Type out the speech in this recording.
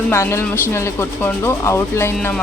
Manual ಮಷಿನಲ್ಲಿ ಕೊಟ್ಕೊಂಡು ಔಟ್ಲೈನ್ನ.